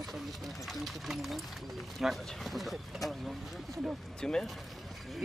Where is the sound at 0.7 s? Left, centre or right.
Centre.